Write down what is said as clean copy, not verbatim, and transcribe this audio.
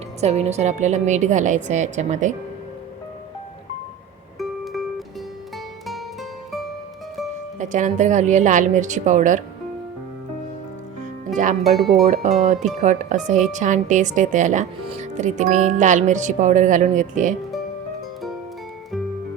चवीनुसार आपल्याला मीठ घालायचं आहे याच्यामध्ये. त्याच्यानंतर घालूया लाल मिरची पावडर, म्हणजे आंबट गोड तिखट असं हे छान टेस्ट येते याला. तर इथे मी लाल मिरची पावडर घालून घेतली आहे.